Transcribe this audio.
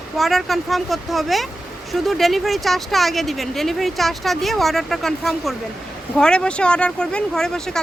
Order confirm করতে হবে। শুধু ডেলিভারি চার্জটা আগে দিবেন, ডেলিভারি চার্জটা দিয়ে অর্ডারটা কনফার্ম করবেন। ঘরে বসে অর্ডার করবেন, ঘরে বসে।